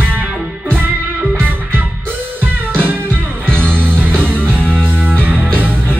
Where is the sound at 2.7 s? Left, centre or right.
Right.